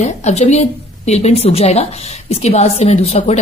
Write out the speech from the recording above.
अब जब ये नेल पेंट सूख जाएगा इसके बाद से मैं दूसरा कोट।